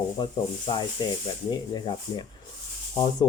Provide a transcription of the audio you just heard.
งผสมทรายเสกแบบนี้นะครับเนี่ย พอส